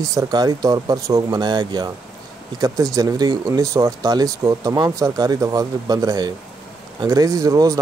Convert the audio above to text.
सरकारी तौर पर शोक मनाया गया। 31 जनवरी 1948 को तमाम सरकारी दफातर बंद रहे। अंग्रेज़ी रोज़।